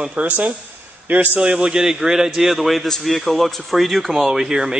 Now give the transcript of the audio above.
In person, you're still able to get a great idea of the way this vehicle looks before you do come all the way here.